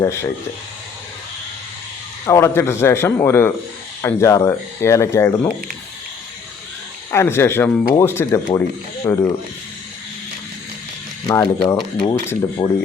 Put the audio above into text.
Shake. ഉടച്ചിട്ട ശേഷം ഒരു 5-6 ഏലക്ക ഇടുന്നു. അതിനുശേഷം ബൂസ്റ്റിന്റെ പൊടി ഒരു 4 കവർ ബൂസ്റ്റിന്റെ പൊടി.